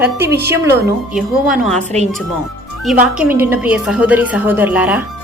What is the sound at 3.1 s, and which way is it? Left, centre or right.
A woman's voice, centre.